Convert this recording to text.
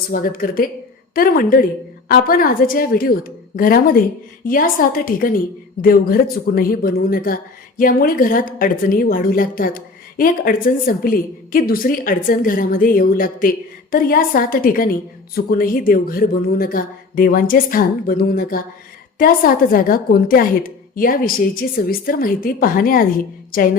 स्वागत करते. तर मंडळी, आपण आजच्या व्हिडिओत घरामध्ये या 7 ठिकाणी देवघर चुकूनही बनवू नका. यामुळे घरात अडचणी वाढू लागतात. एक अडचण संपली की दुसरी अडचण घरामध्ये येऊ लागते. तर या 7 ठिकाणी चुकूनही देवघर बनवू नका, देवांचे स्थान बनवू नका. त्या 7 जागा कोणत्या आहेत याविषयीची सविस्तर माहिती पाहण्याआधी चॅनल